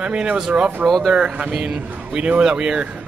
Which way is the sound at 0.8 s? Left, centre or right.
Centre.